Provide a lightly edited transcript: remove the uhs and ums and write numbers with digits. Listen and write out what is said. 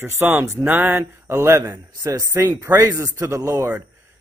Psalms 9:11 says, "Sing praises to the Lord.